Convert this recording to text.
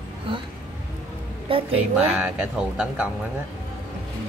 Hả? Khi mà kẻ thù tấn công hắn á.